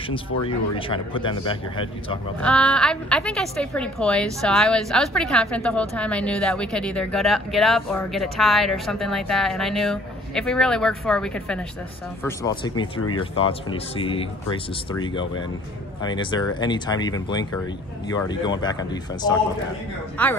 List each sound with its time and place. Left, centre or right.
0.1 s speech: centre
2.4 s a woman's voice: centre